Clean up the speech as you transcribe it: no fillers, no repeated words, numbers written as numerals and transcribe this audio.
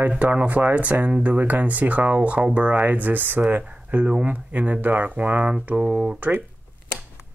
I turn off lights and we can see how bright this loom in the dark. 1, 2, 3.